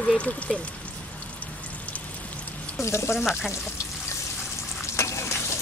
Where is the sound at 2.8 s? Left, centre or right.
Left.